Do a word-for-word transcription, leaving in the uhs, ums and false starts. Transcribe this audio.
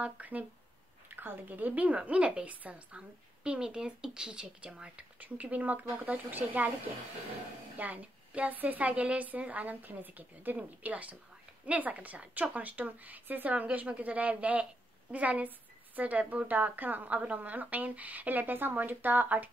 Ne kaldı geriye bilmiyorum. Yine beş sanırsam. Bilmediğiniz ikiyi çekeceğim artık. Çünkü benim aklıma o kadar çok şey geldi ki. Yani biraz sesler gelirseniz annem temizlik yapıyor. Dediğim gibi ilaçlama vardı. Neyse arkadaşlar, çok konuştum. Sizi seviyorum. Görüşmek üzere ve güzelliğin sırrı burada. Kanalıma abone olmayı unutmayın. Ve L P S Boncuk'ta artık.